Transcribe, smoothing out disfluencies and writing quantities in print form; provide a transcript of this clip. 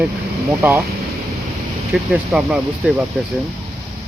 মোটা, ফিটনেসটা আপনারা বুঝতেই পারতেছেন।